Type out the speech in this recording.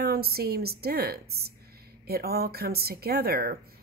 Seems dense. It all comes together.